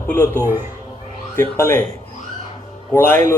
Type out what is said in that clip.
అప్పులతో తిప్పలే. కుళాయిలు.